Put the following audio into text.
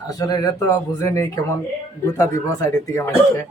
আসলে এটা তো বুঝে নেই কেমন গুতা দিব সাইডের থেকে মানুষে।